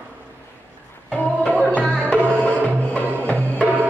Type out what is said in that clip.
(no speech)